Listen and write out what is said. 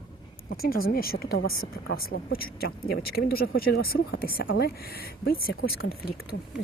От він розуміє, що тут у вас все прекрасно. Почуття, дівчатки, він дуже хоче до вас рухатися, але боїться якогось конфлікту.